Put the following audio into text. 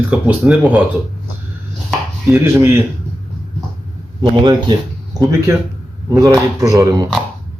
Капусти, небагато. І ріжемо її на маленькі кубики. Ми зараз її прожаримо.